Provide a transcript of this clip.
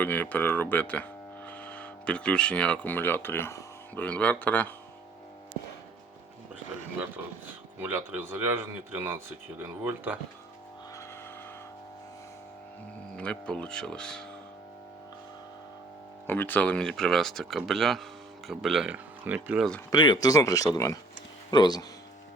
Сьогодні переробити підключення акумуляторів до інвертора. Бачите, інвертор, акумулятори заряджені, 13,1 вольта. Не вийшло. Обіцяли мені привезти кабеля. Кабеля я не привезли. Привіт, ти знову прийшла до мене. Роза.